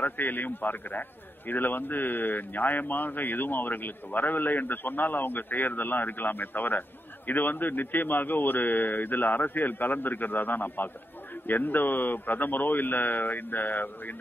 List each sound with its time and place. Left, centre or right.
0.0 s a man's voice: left